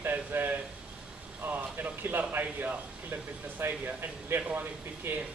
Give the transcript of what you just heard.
As a killer idea, killer business idea, and later on it became